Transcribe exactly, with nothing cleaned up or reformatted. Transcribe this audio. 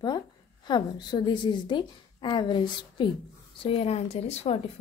Per hour. So this is the average speed. So your answer is forty-four.